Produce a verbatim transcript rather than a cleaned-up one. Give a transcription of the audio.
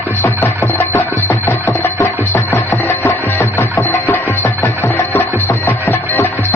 (no speech)